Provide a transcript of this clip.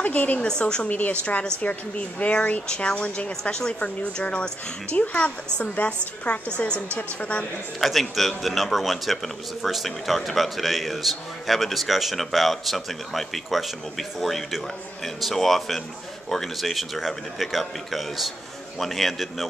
Navigating the social media stratosphere can be very challenging, especially for new journalists. Do you have some best practices and tips for them? I think the number one tip, and it was the first thing we talked about today, is have a discussion about something that might be questionable before you do it. And so often organizations are having to pick up because one hand didn't know